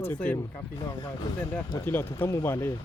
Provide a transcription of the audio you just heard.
เต็ม ครับพี่น้อง 100% เด้อ งวดที่แล้วถึงทั้งหมู่บ้านเลย